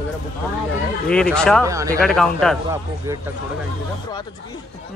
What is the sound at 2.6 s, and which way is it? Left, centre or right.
Speech, centre.